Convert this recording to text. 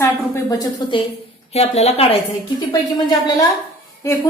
60 रुपये बचत होते हे आपल्याला काढायचं आहे. किती पैकी म्हणजे आपल्याला एकूण.